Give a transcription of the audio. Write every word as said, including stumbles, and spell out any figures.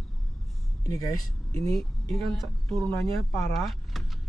Ini guys, ini ini kan turunannya parah.